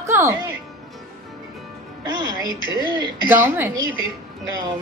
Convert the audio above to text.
गाँव? हाँ, इधर गाँव में? गाँव।